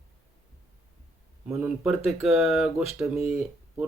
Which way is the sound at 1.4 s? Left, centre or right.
Centre.